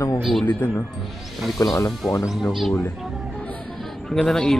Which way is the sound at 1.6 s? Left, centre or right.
Left.